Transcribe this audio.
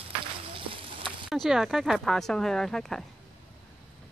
上去啊，凱凱爬上去啦，凱凱。